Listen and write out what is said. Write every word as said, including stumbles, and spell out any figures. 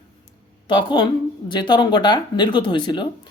তখন যে তরঙ্গটা নির্গত হয়েছিল।